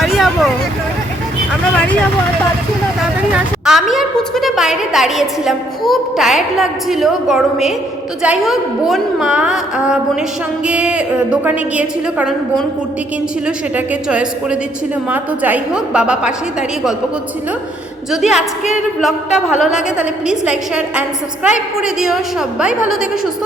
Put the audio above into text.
বাড়ি যাবো, আমরা বাড়ি যাবো, আর পারছি না, তাড়াতাড়ি আসো। আমি আর পুচকুটা বাইরে দাঁড়িয়েছিলাম, খুব টায়ার্ড লাগছিল গরমে। তো যাই হোক, বোন মা বোনের সঙ্গে দোকানে গিয়েছিল, কারণ বোন কুর্তি কিনছিল, সেটাকে চয়েস করে দিচ্ছিল মা। তো যাই হোক, বাবা পাশেই দাঁড়িয়ে গল্প করছিল। যদি আজকের ব্লগটা ভালো লাগে তাহলে please like, share and subscribe করে দিও। সবাই ভালো থেকো, সুস্থ।